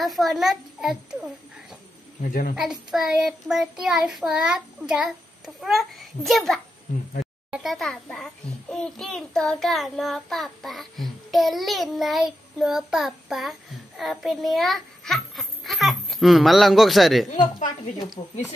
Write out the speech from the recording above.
For not Alpha I for Jiba. Tata, eating dog no papa, Delhi night no papa, Pinia. మళ్ళా ఇంకొకసారి. ఇంకొక పాట చెప్పు.